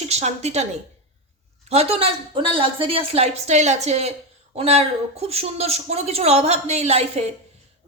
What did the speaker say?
শান্তিটা নেই। হয়তো ওনার লাক্সারিয়াস লাইফস্টাইল আছে, ওনার খুব সুন্দর, কোনো কিছুর অভাব নেই লাইফে।